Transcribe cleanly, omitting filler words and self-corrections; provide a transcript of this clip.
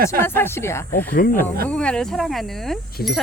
그렇지만 사실이야. 그럼요. 무궁화를 사랑하는 진짜.